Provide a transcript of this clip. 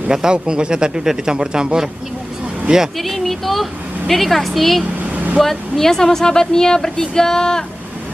Nggak tahu bungkusnya tadi udah dicampur-campur. Ini bungkusnya. Iya. Jadi ini tuh dia dikasih buat Nia sama sahabat Nia bertiga.